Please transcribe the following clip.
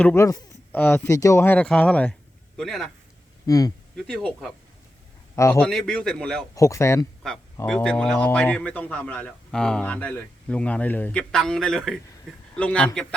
สรุปแล้วเสี่ยโจ้ให้ราคาเท่าไหร่ ตัวเนี้ยนะ อืม อยู่ที่6ครับ หก ตอนนี้บิวเสร็จหมดแล้ว 600,000 ครับ อ๋อ บิวเสร็จหมดแล้วเอาไปนี่ไม่ต้องทำอะไรแล้ว อ่า โรงงานได้เลย โรงงานได้เลย เก็บตังค์ได้เลย โรงงานเก็บ